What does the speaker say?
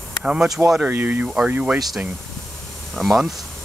How much water are you wasting? A month?